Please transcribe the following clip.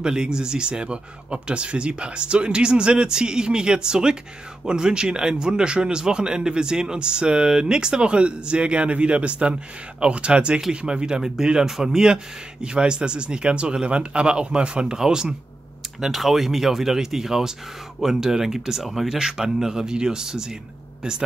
Überlegen Sie sich selber, ob das für Sie passt. So, in diesem Sinne ziehe ich mich jetzt zurück und wünsche Ihnen ein wunderschönes Wochenende. Wir sehen uns nächste Woche sehr gerne wieder. Bis dann auch tatsächlich mal wieder mit Bildern von mir. Ich weiß, das ist nicht ganz so relevant, aber auch mal von draußen. Dann traue ich mich auch wieder richtig raus und dann gibt es auch mal wieder spannendere Videos zu sehen. Bis dann.